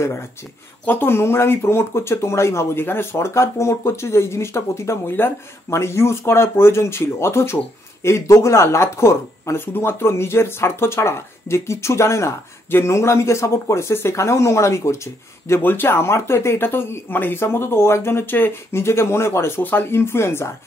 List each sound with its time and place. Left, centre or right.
0.8 s speech: left